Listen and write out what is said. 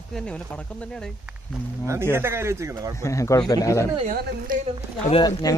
പടക്കം തന്നെയാണ്. കുഴപ്പമില്ല. അതാണ് ഇത്.